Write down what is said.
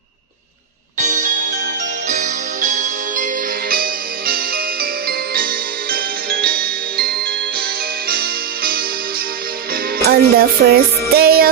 On the first day of